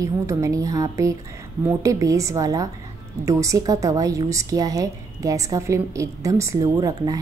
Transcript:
हूँ। तो मैंने यहाँ पे एक मोटे बेस वाला डोसे का तवा यूज़ किया है। गैस का फ्लेम एकदम स्लो रखना है।